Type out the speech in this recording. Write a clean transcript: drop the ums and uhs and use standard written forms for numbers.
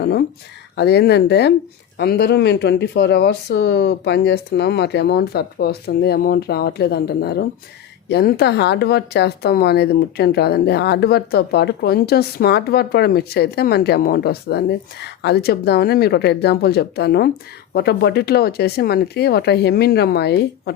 అదేంటంటే అందరూ మేము 24 అవర్స్ పని చేస్తున్నాం, మాకు అమౌంట్ తక్కువ వస్తుంది, అమౌంట్ రావట్లేదు అంటున్నారు. ఎంత హార్డ్ వర్క్ చేస్తాము అనేది ముఖ్యం కాదండి. హార్డ్ వర్క్తో పాటు కొంచెం స్మార్ట్ వర్క్ కూడా మిక్స్ అయితే మనకి అమౌంట్ వస్తుందండి. అది చెప్దామని మీకు ఒక ఎగ్జాంపుల్ చెప్తాను. ఒక బకెట్లో వచ్చేసి మనకి ఒక హెమ్మింగ్ అమ్మాయి.